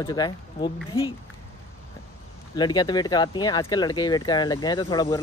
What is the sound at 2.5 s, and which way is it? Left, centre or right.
Speech, centre.